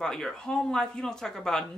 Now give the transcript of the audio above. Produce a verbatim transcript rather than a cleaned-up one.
About your home life. You don't talk about